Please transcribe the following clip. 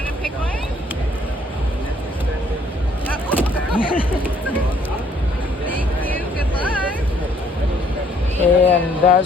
Pick one. Thank you. Good luck. And that's